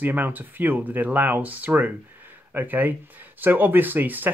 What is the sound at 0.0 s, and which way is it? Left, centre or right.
Speech, right.